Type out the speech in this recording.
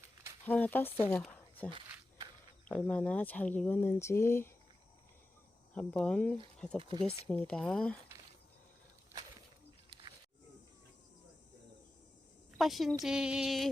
하나 땄어요. 자, 얼마나 잘 익었는지 한번 가서 보겠습니다. 팥인지.